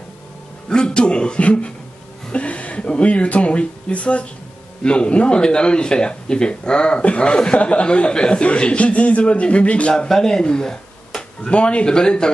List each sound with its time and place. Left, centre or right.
0.7 s a man's voice: centre
9.9 s speech: centre